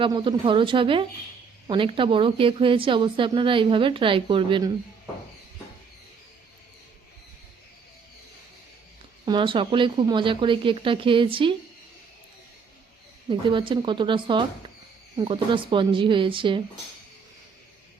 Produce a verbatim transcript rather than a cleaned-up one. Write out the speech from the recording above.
মতন খরচ হবে। অনেকটা বড় কেক হয়েছে, অবশ্যই আপনারা এইভাবে ট্রাই করবেন। আমরা সকলেই খুব মজা করে কেকটা খেয়েছি। দেখতে পাচ্ছেন কতটা সফট, কতটা স্পঞ্জি হয়েছে।